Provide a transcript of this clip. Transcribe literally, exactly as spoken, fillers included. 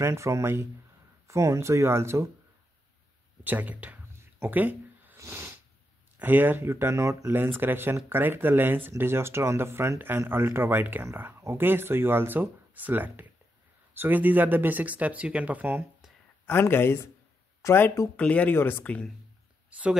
From my phone, so you also check it. Okay, here you turn on lens correction, correct the lens disaster on the front and ultra wide camera. Okay, so you also select it. So guys, these are the basic steps you can perform. And guys, try to clear your screen. So